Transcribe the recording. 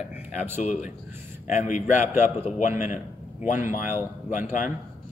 Absolutely. And we wrapped up with a 1 mile run time.